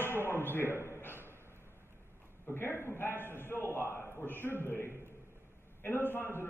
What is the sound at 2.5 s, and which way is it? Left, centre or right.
A man's voice, left.